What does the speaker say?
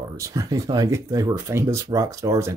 right? Like they were famous rock stars and